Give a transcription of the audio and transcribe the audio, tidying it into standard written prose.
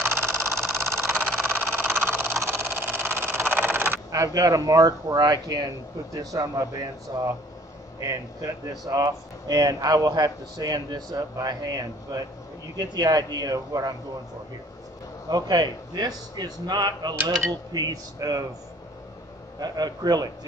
I've got a mark where I can put this on my bandsaw and cut this off, and I will have to sand this up by hand, but you get the idea of what I'm going for here. Okay, this is not a level piece of acrylic.